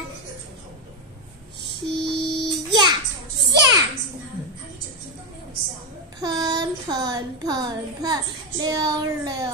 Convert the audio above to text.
西呀下，喷喷喷喷，溜溜。